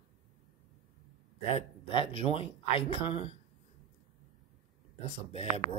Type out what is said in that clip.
That joint, Icon, that's a bad bro.